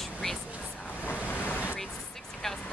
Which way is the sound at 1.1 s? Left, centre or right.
Left.